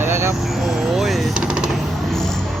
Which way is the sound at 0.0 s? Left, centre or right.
Right.